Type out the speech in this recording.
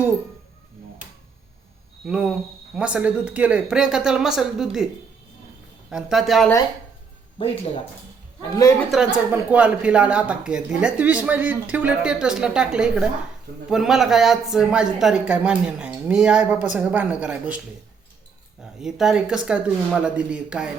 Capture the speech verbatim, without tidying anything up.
No, मसाले दूध केलंय. प्रियंका, त्याला मसाले दूध दे. आणि तात्या आलाय, बघितलं का? आणि लय मित्रांचं पण कॉल फील आला. आता के- दिल्यात वीस माझी ठेवलं, टेटसला टाकलं इकडं. पण मला काय आज माझी तारीख काय मान्य नाही. मी आई बापा संग भांडणं करायला बसलोय. हा, ही तारीख कसं काय तुम्ही मला दिली काय?